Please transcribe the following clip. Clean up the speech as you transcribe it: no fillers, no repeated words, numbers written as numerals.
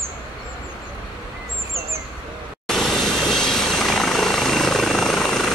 (no speech)